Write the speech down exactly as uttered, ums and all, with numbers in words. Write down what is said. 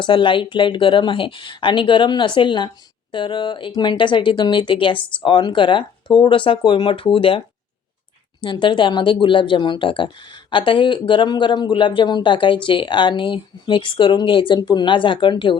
असा light light गरम आहे आणि गरम नसेल ना तर एक मिनटासाठी तुम्ही ते गॅस ऑन करा, थोडासा कोळमट होऊ द्या, नंतर त्यामध्ये गुलाबजामुन टाका. आता हे गरम गरम गुलाबजामुन टाकायचे आणि मिक्स करून घ्यायचं आणि पुन्हा झाकण ठेवून.